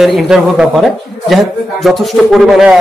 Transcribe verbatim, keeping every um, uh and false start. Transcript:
Interview ব্যাপারে। যাই হোক, যথেষ্ট পরিমাণে।